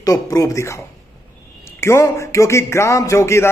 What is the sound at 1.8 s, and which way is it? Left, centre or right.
A man's voice, left.